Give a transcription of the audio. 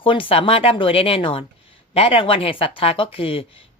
คุณสามารถร่ำรวยได้แน่นอน และรางวัลแห่งศรัทธาก็คือ